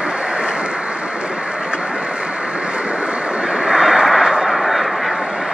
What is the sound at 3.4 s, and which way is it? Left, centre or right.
Vehicle, centre.